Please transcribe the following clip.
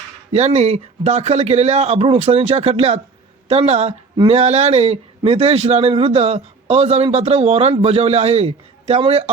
यांनी दाखल केलेल्या अब्रू नुकसानीच्या खटल्यात त्यांना न्यायालयाने नितेश राणेंविरुद्ध अजामीनपात्र वॉरंट बजावले आहे. त्यामुळे.